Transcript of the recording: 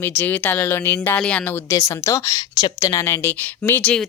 మీ జీవితాలలో నిండాలి అన్న ఉద్దేశంతో చెప్తున్నానండి. మీ జీవితం.